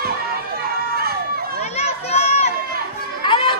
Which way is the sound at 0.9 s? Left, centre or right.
Right.